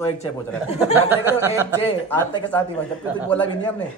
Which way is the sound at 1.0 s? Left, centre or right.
Centre.